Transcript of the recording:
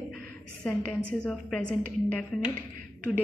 Sentences of present indefinite. Today.